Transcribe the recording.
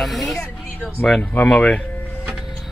Bueno, vamos a ver.